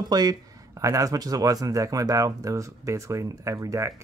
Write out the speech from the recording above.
Played, not as much as it was in the deck only battle. It was basically in every deck.